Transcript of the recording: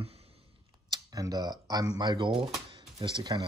And my goal is to kind of